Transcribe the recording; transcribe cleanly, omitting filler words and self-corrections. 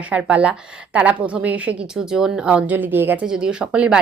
আসার পালা। তারা প্রথমে এসে কিছু জন অঞ্জলি দিয়ে গেছে, যদিও সকলের বাড়ি।